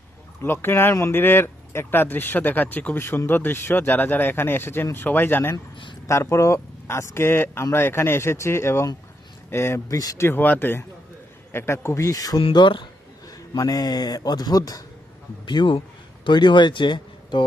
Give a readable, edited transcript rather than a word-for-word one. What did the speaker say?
লক্ষ্মীনারায়ণ মন্দিরের একটা দৃশ্য দেখাচ্ছি, খুবই সুন্দর দৃশ্য। যারা যারা এখানে এসেছেন সবাই জানেন। তারপরও আজকে আমরা এখানে এসেছি এবং বৃষ্টি হওয়াতে একটা খুবই সুন্দর মানে অদ্ভুত ভিউ তৈরি হয়েছে। তো।